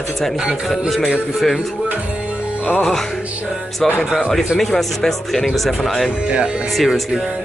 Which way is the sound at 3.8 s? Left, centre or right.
Centre.